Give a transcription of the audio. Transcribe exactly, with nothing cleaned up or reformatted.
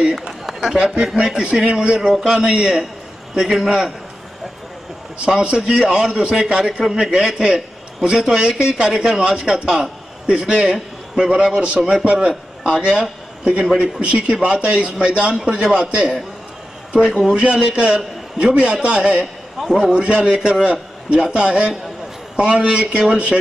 Traffic में किसी ने मुझे रोका नहीं है, लेकिन सांसद जी और दूसरे कार्यक्रम में गए थे। मुझे तो एक ही कार्यक्रम आज का था, इसलिए मैं बराबर समय पर आ गया। लेकिन बड़ी खुशी की बात है, इस मैदान पर जब आते हैं तो एक ऊर्जा लेकर जो भी आता है वह ऊर्जा लेकर जाता है। और ये केवल।